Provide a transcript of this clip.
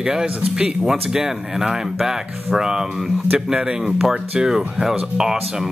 Hey guys, it's Pete once again, and I am back from Dipnetting part 2. That was awesome.